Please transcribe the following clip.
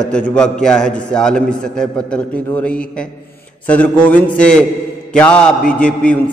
तजुर्बा क्या है जिससे आलमी सतह पर तनकीद हो रही है? सदर कोविंद से क्या बीजेपी उनसे